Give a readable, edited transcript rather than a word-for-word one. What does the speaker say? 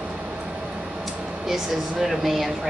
This is Little Man's.